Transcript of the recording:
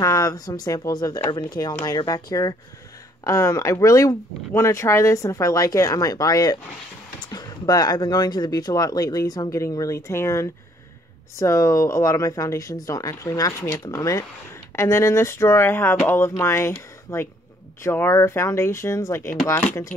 Have some samples of the Urban Decay Allnighter back here. I really want to try this, and if I like it, I might buy it. But I've been going to the beach a lot lately, so I'm getting really tan. So a lot of my foundations don't actually match me at the moment. And then in this drawer, I have all of my like jar foundations, like in glass containers.